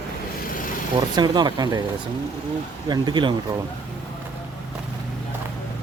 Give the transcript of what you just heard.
കുറച്ചങ്ങോട്ട് നടക്കാണ്ട്, ഏകദേശം ഒരു 2 കിലോമീറ്ററോളം.